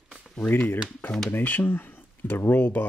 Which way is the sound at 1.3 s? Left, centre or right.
Left.